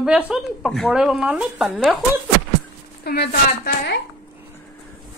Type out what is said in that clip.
बेसन पकौड़े बना लो, तल्ले खुद। तुम्हें तो आता है।